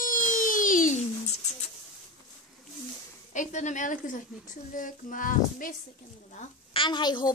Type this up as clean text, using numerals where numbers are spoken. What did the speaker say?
Ik vind hem eerlijk gezegd niet zo leuk, maar de meeste kinderen wel. En hij.